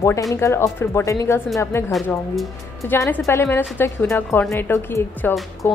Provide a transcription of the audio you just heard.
Botanical और फिर botanical से मैं अपने घर जाऊंगी। तो जाने से पहले मैंने सोचा क्यों ना कॉर्नेटो की एक